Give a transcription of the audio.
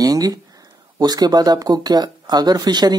उसके बाद आपको क्या, अगर फिशर।